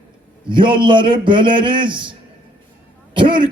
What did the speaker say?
Yolları böleriz. Türk.